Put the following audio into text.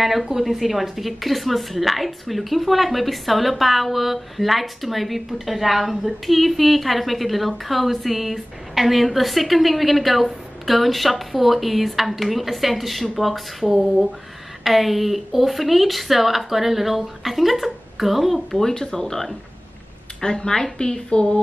I know Courtney said he wanted to get Christmas lights. We're looking for like maybe solar power lights to maybe put around the TV, kind of make it little cozies. And then the second thing we're gonna go and shop for is I'm doing a Santa shoebox for a orphanage. So I've got a little, I think it's a girl or boy, just hold on. It might be for